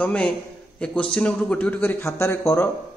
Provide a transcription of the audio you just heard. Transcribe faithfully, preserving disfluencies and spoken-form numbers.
ତମେ ଏ କୋଶ୍ଚିନ୍ ଗୋଟି ଗୋଟି କରି ଖାତାରେ କର।